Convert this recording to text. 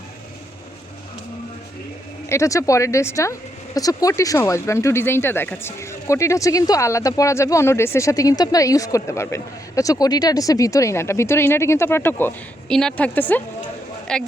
এটা হচ্ছে পরের ড্রেসটা, হচ্ছে কোটি সহ আসবে। আমি একটু ডিজাইনটা দেখাচ্ছি। কোটিটা হচ্ছে কিন্তু আলাদা পরা যাবে, অন্য ড্রেসের সাথে কিন্তু আপনারা ইউজ করতে পারবেন। এটা হচ্ছে কোটিটা, এটা হচ্ছে ভিতরে ইনারটা। ভিতরে ইনারটা কিন্তু আপনার একটা ইনার থাকতেছে। এক।